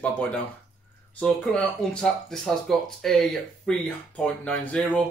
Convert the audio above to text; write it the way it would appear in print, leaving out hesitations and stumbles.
Bad boy down. So currently on Untappd, this has got a 3.90.